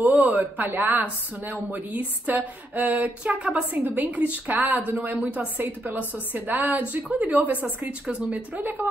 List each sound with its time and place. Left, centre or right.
0.0 s a woman's voice: right